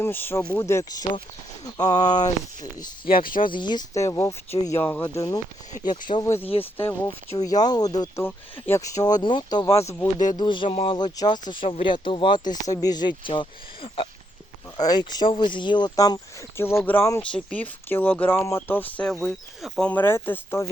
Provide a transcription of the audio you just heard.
Що буде, якщо з'їсти вовчу ягоду. Ну, якщо ви з'їсте вовчу ягоду, то якщо одну, то у вас буде дуже мало часу, щоб врятувати собі життя. А якщо ви з'їли там кілограм чи пів кілограма, то все, ви помрете 100.